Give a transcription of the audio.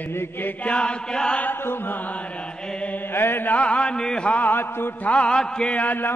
के क्या क्या तुम्हारा है। ऐलान हाथ उठा के अलम।